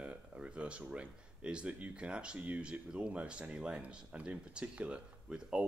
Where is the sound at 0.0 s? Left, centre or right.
Right.